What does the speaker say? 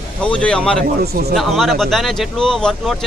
થવું જોઈએ અમારે પણ. અમારે બધાને જેટલું વર્કલોડ છે.